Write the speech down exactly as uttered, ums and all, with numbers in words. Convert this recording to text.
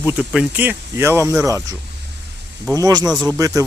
Бути пеньки, я вам не раджу. Бо можна зробити.